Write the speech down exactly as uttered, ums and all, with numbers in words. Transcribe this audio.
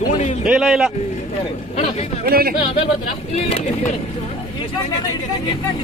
ಇಲ್ಲ ಇಲ್ಲ.